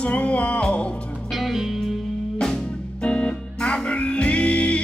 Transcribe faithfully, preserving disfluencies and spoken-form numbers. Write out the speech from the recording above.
So often I believe.